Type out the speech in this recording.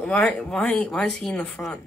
Why is he in the front?